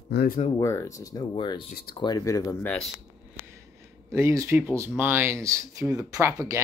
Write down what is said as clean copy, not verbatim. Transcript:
No, there's no words. There's no words. Just quite a bit of a mess. They use people's minds through the propaganda.